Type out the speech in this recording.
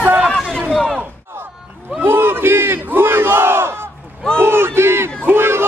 Путін хуйло! Путін хуйло!